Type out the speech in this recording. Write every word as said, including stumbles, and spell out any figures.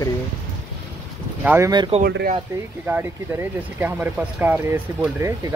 रही है. अभी मेरे को बोल रहे आते ही कि गाड़ी किधर है, जैसे कि हमारे पास कार है, ऐसे बोल रहे हैं कि.